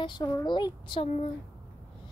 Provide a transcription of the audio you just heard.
Or late someone.